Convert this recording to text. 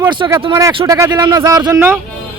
পড়ছো কে? তোমার 100 টাকা দিলাম না যাওয়ার জন্য?